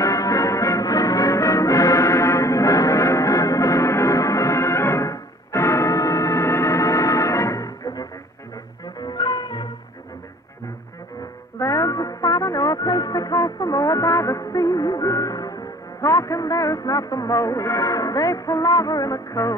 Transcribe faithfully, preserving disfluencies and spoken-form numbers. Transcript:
There's a spot I know, a place they call Samoa by the sea. Talking there is not the mode. They palaver in a code.